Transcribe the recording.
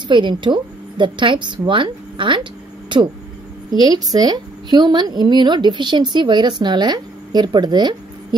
Into the types 1 and 2. AIDS human immunodeficiency வைரஸ்னால ஏற்படுது.